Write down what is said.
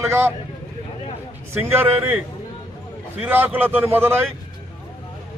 సింగరేణి సిరాకులతో మొదలై.